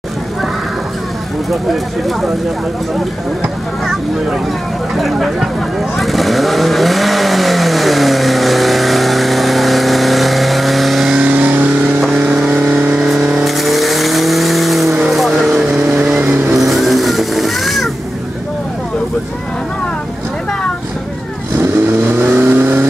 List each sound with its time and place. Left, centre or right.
4.9 s speech: centre
5.9 s vehicle: centre
11.1 s vehicle: right
12.3 s vehicle: centre
13.5 s vehicle: centre
16.0 s vehicle: right
16.5 s vehicle: centre
22.0 s vehicle: right